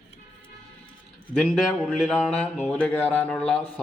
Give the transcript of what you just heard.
ഇതിന്റെ ഉള്ളിലാണ് നൂല് കയറാനുള്ള.